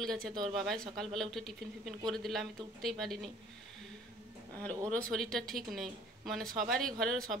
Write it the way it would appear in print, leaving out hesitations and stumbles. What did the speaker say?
গেছে, তো ওর বাবাই সকালবেলা উঠে টিফিন ফিফিন করে দিল, আমি তো উঠতেই পারিনি। আর ওরও শরীরটা ঠিক নেই, মানে সবারই ঘরের সব।